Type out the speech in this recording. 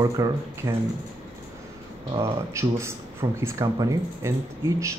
Worker can choose from his company, and each